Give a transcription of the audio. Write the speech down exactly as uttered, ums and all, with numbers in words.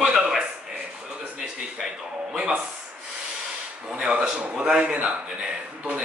ポイントアドバイス、えー、これをですねしていきたいと思います。もうね、私もご代目なんでね、本当ね。